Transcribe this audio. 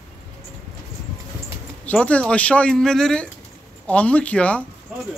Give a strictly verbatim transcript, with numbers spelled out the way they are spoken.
Zaten aşağı inmeleri anlık ya. Tabii.